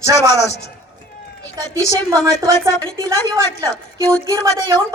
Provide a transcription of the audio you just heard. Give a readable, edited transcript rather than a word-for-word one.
जय महाराष्ट्र. एक अतिशय महत्वाचा आणि तिलाही वाटलं की उदगीरमध्ये येऊन.